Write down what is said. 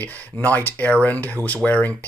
knight errant who's wearing